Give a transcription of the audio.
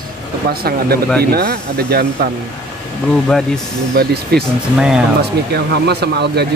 Satu pasang, ada betina, ada jantan. Blue Buddies. Blue Buddies fish. Snail. Pembasmi keong hama sama alga.